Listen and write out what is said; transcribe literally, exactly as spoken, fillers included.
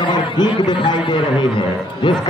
जीत दिखाई दे रही है जिसका।